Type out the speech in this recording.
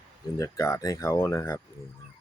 บรรยากาศให้เขานะครับนี่